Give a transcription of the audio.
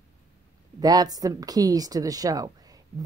That's the keys to the show.